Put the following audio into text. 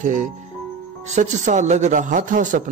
थे, सच सा लग रहा था सपना।